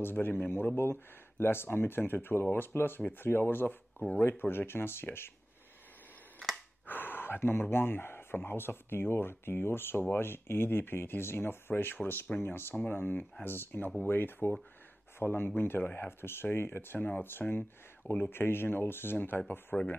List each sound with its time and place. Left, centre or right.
0.0 s speech: left
6.9 s gasp: left
7.7 s speech: left